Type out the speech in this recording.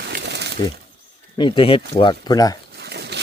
มีแต่เห็ดปวกพุ่นนะ